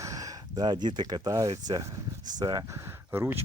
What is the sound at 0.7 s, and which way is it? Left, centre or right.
Speech, right.